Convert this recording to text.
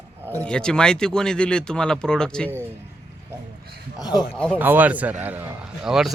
याची माहिती कोणी दिली तुम्हाला प्रोडक्टची? आव्हाड सर. अरे वा. आव्हाड.